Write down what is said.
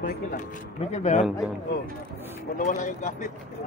Michael ah. Michael ba yan? Yan, yan. Oh. Wala yung gamit.